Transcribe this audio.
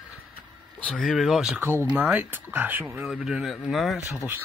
So here we go, it's a cold night. I shouldn't really be doing it at the night. I'll just